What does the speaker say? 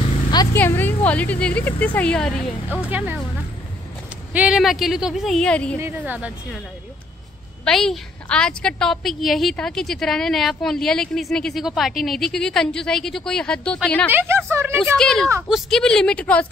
आज कैमरे की क्वालिटी देख रही कितनी सही आ रही है। ओ क्या मैं हूँ ना, ये ले मैं अकेली तो भी सही आ रही है। नहीं तो ज्यादा अच्छी लग रही हूँ। भाई आज का टॉपिक यही था कि चित्रा ने नया फोन लिया, लेकिन इसने किसी को पार्टी नहीं दी क्योंकि कंजूसाई की जो कोई हद होती है ना, उसकी भी लिमिट क्रॉस।